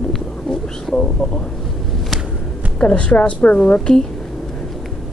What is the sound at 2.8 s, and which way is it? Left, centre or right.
A woman's voice, left.